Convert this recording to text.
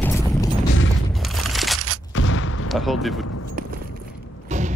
I hold B.